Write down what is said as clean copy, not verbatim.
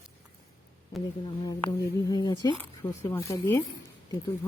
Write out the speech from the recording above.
দেখুন আমার একদম রেডি হয়ে গেছে সর্ষে বাটা দিয়ে তেঁতুল।